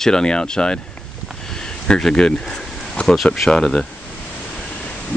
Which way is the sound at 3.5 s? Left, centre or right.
Centre.